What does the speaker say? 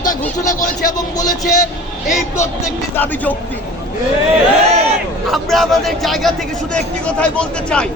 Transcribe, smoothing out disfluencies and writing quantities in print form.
ঘোষণা করেছে এবং বলেছে এই প্রত্যেকটি দাবি যৌক্তিক। আমরা আমাদের জায়গা থেকে শুধু একটি কথাই বলতে চাই।